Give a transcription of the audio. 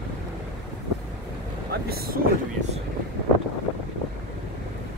Absurdo isso.